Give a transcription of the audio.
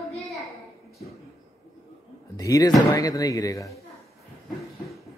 धीरे से दबाएंगे तो नहीं गिरेगा।